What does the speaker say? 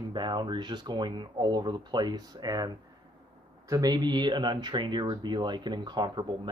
Boundaries, just going all over the place, and to maybe an untrained ear would be like an incomparable